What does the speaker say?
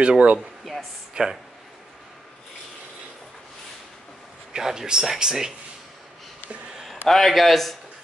The world. Yes. Okay. God, you're sexy. All right, guys.